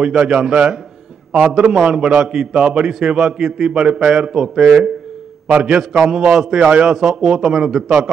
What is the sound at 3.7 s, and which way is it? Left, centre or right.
Speech, centre.